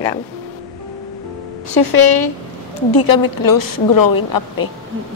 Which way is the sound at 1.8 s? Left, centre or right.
Left.